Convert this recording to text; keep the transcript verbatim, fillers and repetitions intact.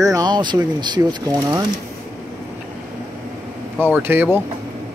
Here now so we can see what's going on. Power table.